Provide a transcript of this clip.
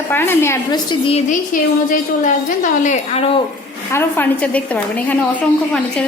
পারেন, আমি অ্যাড্রেসটি দিয়ে দিই, সেই অনুযায়ী চলে আসবেন, তাহলে আরও আরও ফার্নিচার দেখতে পারবেন। এখানে অসংখ্য ফার্নিচার।